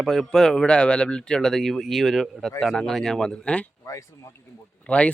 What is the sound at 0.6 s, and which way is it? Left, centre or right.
Speech, left.